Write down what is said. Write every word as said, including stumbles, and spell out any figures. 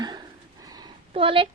ตัวเล็ก